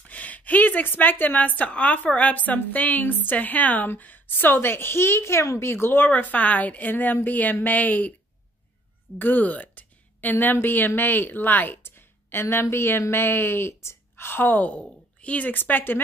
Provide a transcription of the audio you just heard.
He's expecting us to offer up some things to him so that he can be glorified in them being made good, and them being made light, and them being made whole. He's expecting.